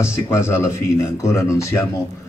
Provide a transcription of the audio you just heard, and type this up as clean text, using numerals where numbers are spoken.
Quasi alla fine, ancora non siamo.